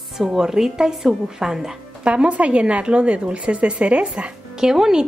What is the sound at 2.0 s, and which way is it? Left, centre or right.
Speech, right.